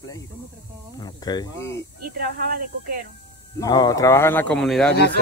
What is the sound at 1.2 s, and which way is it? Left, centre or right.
Speech, centre.